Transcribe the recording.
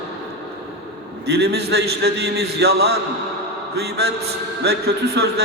Dilimizle işlediğimiz yalan, gıybet ve kötü sözler.